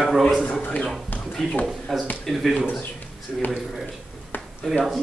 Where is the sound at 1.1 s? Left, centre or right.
Left.